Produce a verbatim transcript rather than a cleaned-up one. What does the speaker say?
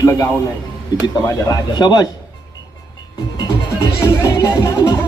कुठलं गाव नाही की जिथं माझ्या राजा. शाबाश.